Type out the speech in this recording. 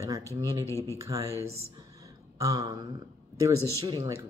In our community because there was a shooting like